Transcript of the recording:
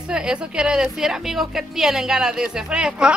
Eso quiere decir, amigos, que tienen ganas de ese fresco.